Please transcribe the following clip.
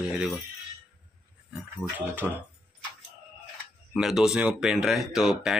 ये देखो हो चुका थोड़ा। मेरे दोस्त ने वो पहन रहा है तो पैंट।